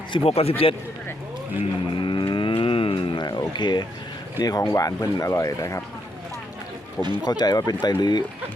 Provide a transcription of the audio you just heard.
16กับ17โอเค นี่ของหวานเพิ่นอร่อยนะครับ ผมเข้าใจว่าเป็นไตลื้อ